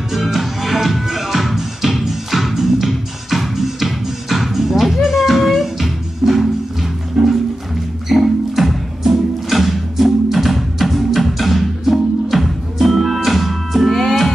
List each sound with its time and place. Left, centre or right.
0.1 s music: centre
7.2 s music: right
8.1 s music: centre